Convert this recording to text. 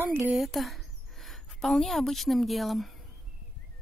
Англии это вполне обычным делом.